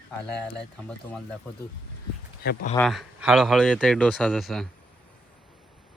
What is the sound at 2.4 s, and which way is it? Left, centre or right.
Speech, left.